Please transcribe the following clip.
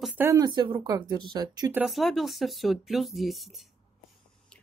Постоянно себя в руках держать. Чуть расслабился, все, плюс 10.